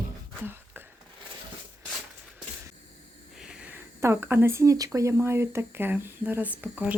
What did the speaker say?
Так. Так, а насіннячко я маю таке. Зараз покажу.